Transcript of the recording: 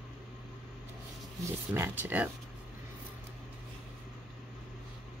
And just match it up.